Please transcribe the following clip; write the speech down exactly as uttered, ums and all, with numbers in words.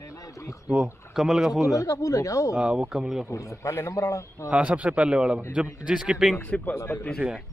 वो कमल का फूल है। कमल का फूल है क्या वो? हाँ, वो कमल का फूल है। पहले नंबर वाला। हाँ, सबसे पहले वाला, जब जिसकी पिंक सी प- पत्ती से है।